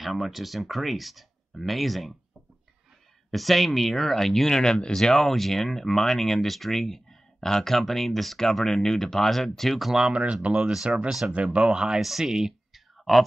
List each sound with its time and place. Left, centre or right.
0.0 s speech: centre
3.3 s speech: centre
10.0 s speech: right
11.1 s speech: centre
11.5 s speech: centre
12.0 s a sound: centre